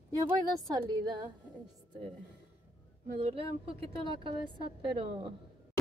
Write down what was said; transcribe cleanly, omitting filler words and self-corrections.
Ya voy de salida. Me duele un poquito la cabeza, pero.